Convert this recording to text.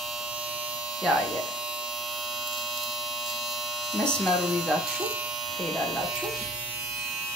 ያ መስመሩን ይዛችሁ ትሄዳላችሁ።